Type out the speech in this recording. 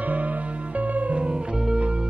(no speech)